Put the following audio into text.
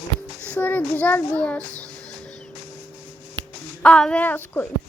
Şöyle güzel bir yer. Aa, beyaz koyun.